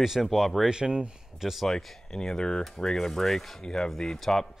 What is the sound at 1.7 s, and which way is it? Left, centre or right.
Speech, centre.